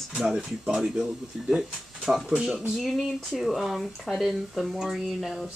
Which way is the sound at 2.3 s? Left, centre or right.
Centre.